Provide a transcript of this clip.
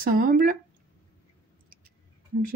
Ensemble. Donc, je